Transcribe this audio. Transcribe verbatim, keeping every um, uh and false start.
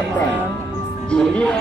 Sembilan.